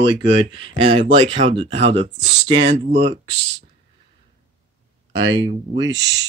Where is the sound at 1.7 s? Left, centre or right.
Right.